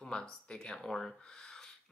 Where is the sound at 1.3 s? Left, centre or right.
Centre.